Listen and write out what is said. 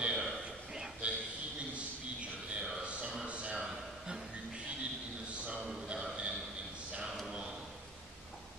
Air, the heaving speech of air, a summer sound repeated in a summer without end and sound alone.